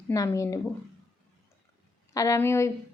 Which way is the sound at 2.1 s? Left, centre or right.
Centre.